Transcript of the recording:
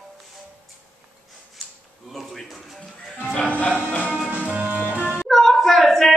Lovely. Not as